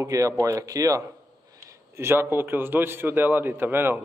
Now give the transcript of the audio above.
Pluguei a boia aqui, ó. Já coloquei os dois fios dela ali, tá vendo?